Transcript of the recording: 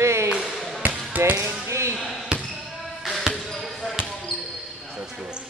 Staying deep. Starts cool.